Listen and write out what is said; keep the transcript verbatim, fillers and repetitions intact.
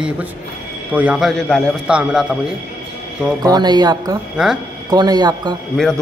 ये कुछ तो यहाँ पर जो घायल अवस्था मिला था मुझे। तो कौन है ये आपका? हैं? कौन है ये आपका? मेरा।